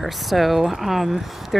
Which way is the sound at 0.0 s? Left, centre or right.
Centre.